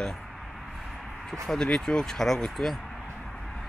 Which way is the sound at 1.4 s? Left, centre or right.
Centre.